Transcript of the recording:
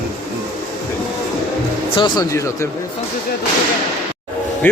Co sądzisz o tym? Sądzę, że do zrobienia.